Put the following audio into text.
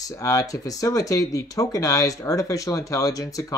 To facilitate the tokenized artificial intelligence economy.